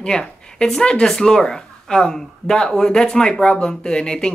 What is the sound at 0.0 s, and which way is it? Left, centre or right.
Speech, centre.